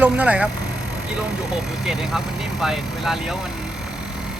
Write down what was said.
ลมเท่าไหร่ครับ กิโลอยู่6อยู่7เองครับ มันนิ่มไป เวลาเลี้ยวมัน